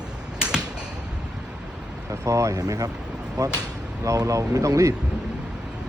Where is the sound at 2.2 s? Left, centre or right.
Right.